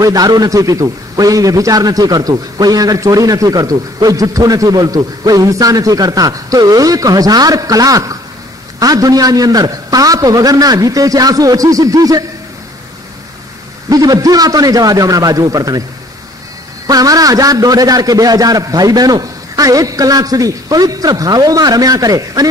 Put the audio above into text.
કોઈ દારૂ નથી પીતું, કોઈ અહીં વ્યભિચાર નથી કરતું, કોઈ અહીં આગળ ચોરી નથી કરતું, કોઈ જુઠ્ઠું નથી બોલતું, કોઈ હિંસા નથી કરતા, તો 1000 કલાક આ દુનિયાની અંદર પાપ વગરના વીતે છે. આ શું ઓછી સિદ્ધિ છે? બીજી બધી વાતોને જવા દો હમણાં બાજુ ઉપર તમે, પણ અમારા 1000, 1500 કે 2000 ભાઈ બહેનો આ એક કલાક સુધી પવિત્ર ભાવોમાં રમ્યા કરે અને